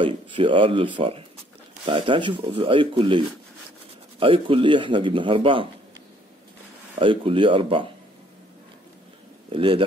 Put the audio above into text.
في R للفرع. طيب تعال نشوف في I الكلية. I الكلية إحنا جبناها 4، I الكلية 4 اللي هي.